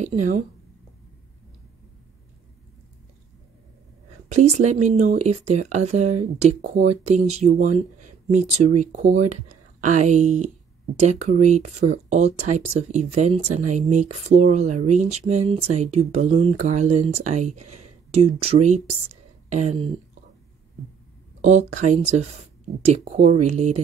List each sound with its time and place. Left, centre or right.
4.3 s speech: right
21.4 s speech: right